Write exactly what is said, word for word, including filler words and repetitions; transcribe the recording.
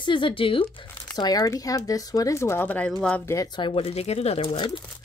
This is a dupe, so I already have this one as well, but I loved it, so I wanted to get another one.